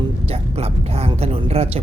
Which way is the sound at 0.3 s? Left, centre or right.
Right.